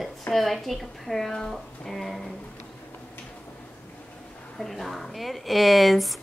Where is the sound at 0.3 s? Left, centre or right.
Centre.